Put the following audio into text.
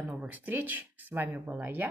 До новых встреч. С вами была я.